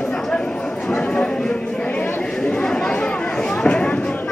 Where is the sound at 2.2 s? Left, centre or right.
Centre.